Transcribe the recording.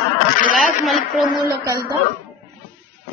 Glass మళ్ళీ ప్రోమోలోకి వెళ్దాం.